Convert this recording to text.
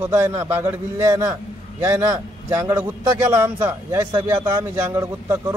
होता आहे ना, बागड बिल्ले आहे ना, या ना जांगड गुत्ता केला आमचा. या सभी आता आम्ही जांगड गुत्ता करू.